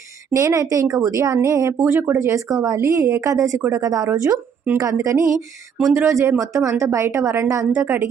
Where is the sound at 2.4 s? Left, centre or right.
Right.